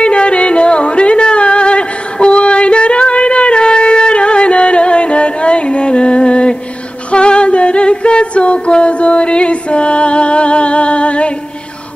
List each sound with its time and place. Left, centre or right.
0.0 s music: left